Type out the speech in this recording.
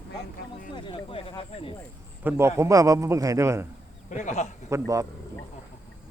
เพิ่นบอกผมว่ามาเบิ่งให้ได้อ เพิ่นบอก